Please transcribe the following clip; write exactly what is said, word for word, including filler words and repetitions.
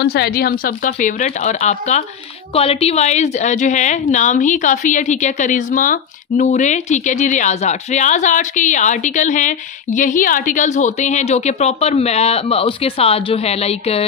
सा है जी हम सबका फेवरेट और आपका क्वालिटी वाइज जो है नाम ही काफ़ी है, ठीक है, करिश्मा नूरे, ठीक है जी, रियाज आर्ट्स। रियाज आर्ट्स के ये आर्टिकल हैं, यही आर्टिकल्स होते हैं जो कि प्रॉपर उसके साथ जो है लाइक।